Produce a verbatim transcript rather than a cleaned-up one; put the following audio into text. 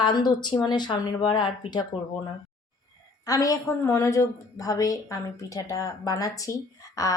কান ধরছি মানে সামনের বার আর পিঠা করব না। আমি এখন মনোযোগভাবে আমি পিঠাটা বানাচ্ছি। আর।